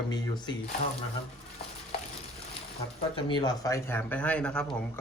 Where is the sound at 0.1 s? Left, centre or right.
Centre.